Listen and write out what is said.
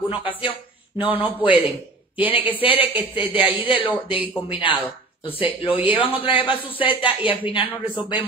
Alguna ocasión. No, no pueden. Tiene que ser el que esté de ahí de combinado. Entonces lo llevan otra vez para su celda y al final no resolvemos.